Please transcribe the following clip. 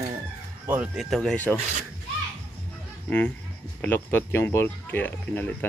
Bolt ito guys, oh. Baluktot yung bolt kaya pinalitan.